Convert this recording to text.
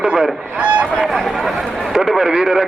பாரு, தொட்டு பாரு வீரரை.